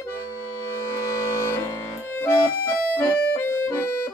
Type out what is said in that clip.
(no speech)